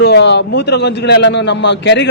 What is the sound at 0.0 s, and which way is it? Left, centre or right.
A man's voice, left.